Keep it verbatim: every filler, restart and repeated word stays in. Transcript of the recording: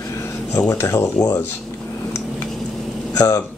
uh, what the hell it was. Uh,